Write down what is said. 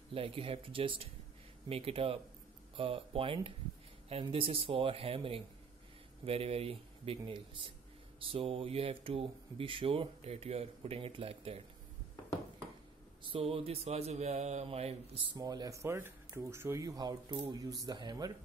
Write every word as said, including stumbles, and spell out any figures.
Like you have to just make it a, a point, and this is for hammering very very big nails. So you have to be sure that you are putting it like that. So this was a, my small effort to show you how to use the hammer.